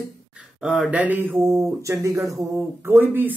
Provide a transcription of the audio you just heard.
दिल्ली हो, चंडीगढ़ हो, कोई भी।